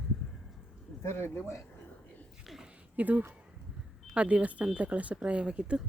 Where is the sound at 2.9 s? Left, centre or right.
Centre.